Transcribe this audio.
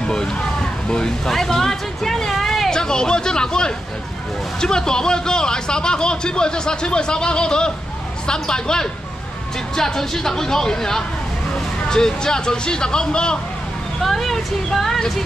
无闲。来无啊，剩这尔。这五尾，这六尾，这尾大尾过来300块，七尾这三七尾300块得，300块，一只剩40几块银尔，一只剩40块五。无有饲，无爱饲。